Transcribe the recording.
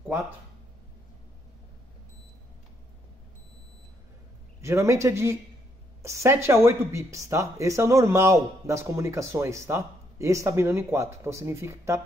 4. Geralmente é de 7 a 8 bips, tá? Esse é o normal das comunicações, tá? Esse está binando em 4, então significa que está